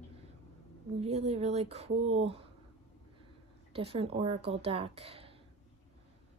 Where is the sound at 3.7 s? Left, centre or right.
Centre.